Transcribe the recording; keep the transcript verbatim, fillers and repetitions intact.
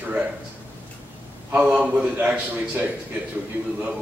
Correct. How long would it actually take to get to a human level?